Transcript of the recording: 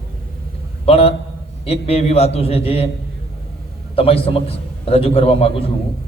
પણ એક બે એવી વાતો છે જે તમારી સમક્ષ રજૂ કરવા માગું છું હું.